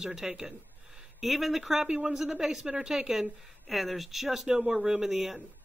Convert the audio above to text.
Are taken. Even the crappy ones in the basement are taken, and there's just no more room in the inn.